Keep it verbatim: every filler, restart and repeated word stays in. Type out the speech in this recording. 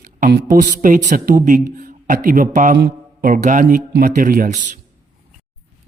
Ang phosphate sa tubig at iba pang organic materials.